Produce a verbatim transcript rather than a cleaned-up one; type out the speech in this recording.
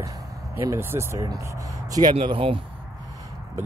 Him and his sister, and she got another home. But